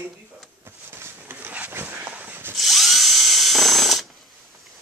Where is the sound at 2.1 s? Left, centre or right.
Right.